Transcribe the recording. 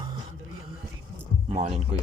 Маленької.